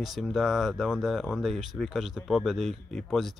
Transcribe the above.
Mislim da onda i što vi kažete pobede i pozitivne.